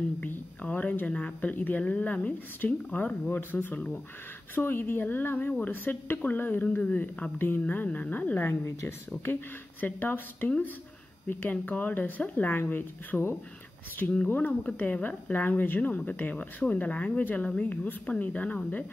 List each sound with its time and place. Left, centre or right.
0.2 s a woman's voice: centre